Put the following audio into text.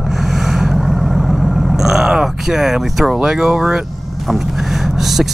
Okay, let me throw a leg over it. I'm 6.